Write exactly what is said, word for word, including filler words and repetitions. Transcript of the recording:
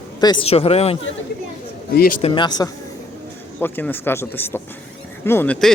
Тисячу гривень. Їжте м'ясо, поки не скажете стоп. Ну, не тисячу.